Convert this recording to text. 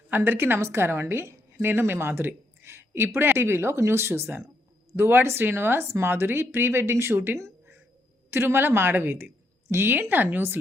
అందరికీ నమస్కారం అండి. నేను మీ మాధురి. ఇప్పుడే టీవీలో ఒక న్యూస్ చూశాను. Duvvada Srinivas Madhuri pre wedding shooting Tirumala Madaveedhi. ఏంటి ఆ న్యూస్లో?